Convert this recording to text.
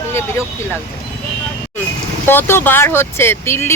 বিরক্তি লাগছে। কতবার হচ্ছে দিল্লি।